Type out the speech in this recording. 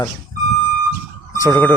ছোটোখাটো।